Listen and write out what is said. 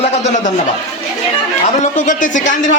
দেখার জন্য ধন্যবাদ। আমরা লক্ষ্য করতেছি কান্দিরহাট।